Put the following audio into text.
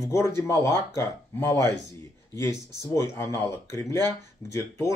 В городе Малакка, Малайзии, есть свой аналог Кремля, где тоже